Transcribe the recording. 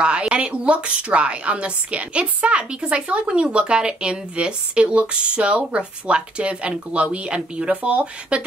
And it looks dry on the skin. It's sad because I feel like when you look at it in this, it looks so reflective and glowy and beautiful, but